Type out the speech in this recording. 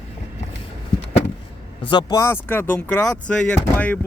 Запаска, домкрат, це як має бути.